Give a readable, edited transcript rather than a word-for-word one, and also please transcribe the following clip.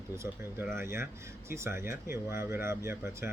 Sabbe uttarāya disāya devā averā abyāpajjhā